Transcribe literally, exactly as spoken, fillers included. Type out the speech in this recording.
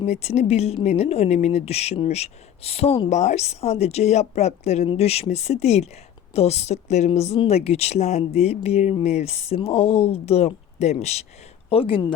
Kıymetini bilmenin önemini düşünmüş. Sonbahar sadece yaprakların düşmesi değil, dostluklarımızın da güçlendiği bir mevsim oldu demiş. O günden.